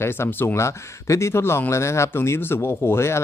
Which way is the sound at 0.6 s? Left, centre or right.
Left.